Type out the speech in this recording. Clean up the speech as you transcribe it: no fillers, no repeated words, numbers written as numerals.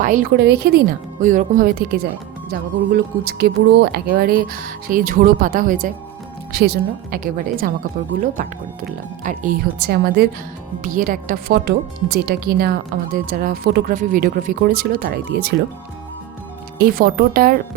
Pile করে রেখে দিই না, ওই ওরকমভাবে থেকে যায়, জামাকাপড়গুলো কুচকে পুরো একেবারে সেই ঝোড়ো পাতা হয়ে যায়। সেই জন্য একেবারে জামাকাপড়গুলো পাট করে তুললাম। আর এই হচ্ছে আমাদের বিয়ের একটা ফটো, যেটা কিনা আমাদের যারা ফটোগ্রাফি ভিডিওগ্রাফি করেছিল তারাই দিয়েছিল। এই ফটোটার।